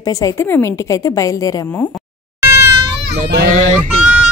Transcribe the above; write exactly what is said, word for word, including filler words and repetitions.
చెప్పేసి అయితే మేము ఇంటికైతే బయలుదేరాము. Bye.